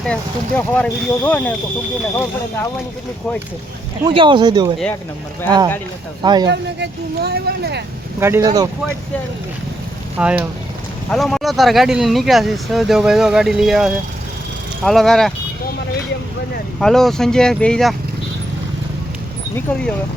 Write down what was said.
સુખદેવ સવારે વિડીયો જોવે ને તો સુખદેવને ખબર પડે કે આવવાની કેટલી ખોટ છે. હું કેવો સહદેવભાઈ? એક નંબર ભાઈ. હા. ગાડી લેતા. હા એમ. ગાડી લેતો. હા એમ. હાલો માલો, તારા ગાડી લઈને નીકળ્યા છે સહદેવભાઈ, તો ગાડી લઈ આવ્યા છે. હાલો તારા. હાલો સંજય, બેહી જા, નીકળીએ હવે.